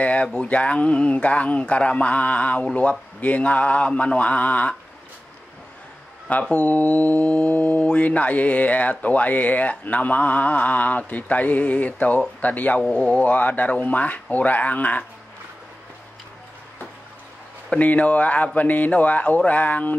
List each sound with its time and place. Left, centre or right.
0.0 s a sound: left
0.3 s speech: left
6.4 s speech: left
12.9 s speech: centre
13.2 s speech: left
17.7 s speech: left